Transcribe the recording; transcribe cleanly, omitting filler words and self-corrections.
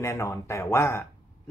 แน่นอนแต่ว่า